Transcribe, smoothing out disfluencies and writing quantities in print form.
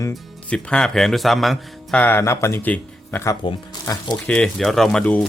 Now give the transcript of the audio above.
15 แผงด้วยซ้ำมั้งถ้านับกันจริงๆนะครับผมอ่ะโอเค เดี๋ยวเรามาดู